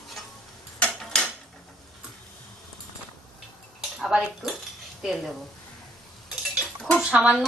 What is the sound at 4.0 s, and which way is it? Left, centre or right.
Speech, centre.